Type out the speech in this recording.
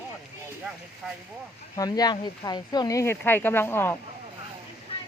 ย่างเห็ดไข่บ่ หอมย่างเห็ดไข่ช่วงนี้เห็ดไข่กำลังออก